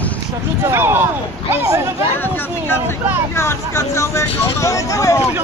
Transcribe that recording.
Przerzuca! Jacek, Jacek, Jacka całego!